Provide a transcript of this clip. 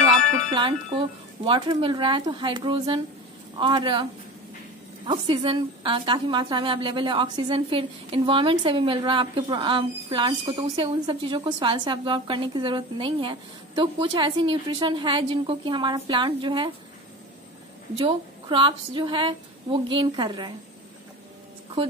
आपको प्लांट को वाटर मिल रहा है तो हाइड्रोजन और ऑक्सीजन काफ़ी मात्रा में अवेलेबल है। ऑक्सीजन फिर इन्वायरमेंट से भी मिल रहा है आपके प्लांट्स को, तो उसे उन सब चीज़ों को सॉइल से अब्जॉर्ब करने की ज़रूरत नहीं है। तो कुछ ऐसी न्यूट्रिशन है जिनको कि हमारा प्लांट जो है, जो क्रॉप्स जो है वो गेन कर रहा है खुद।